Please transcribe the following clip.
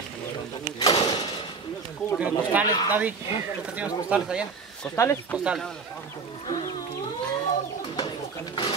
Costales, David. ¿Tú tienes costales allá? ¿Costales? Costales.